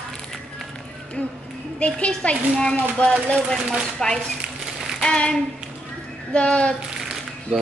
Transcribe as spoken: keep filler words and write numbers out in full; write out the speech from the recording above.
They taste like normal, but a little bit more spice. And the.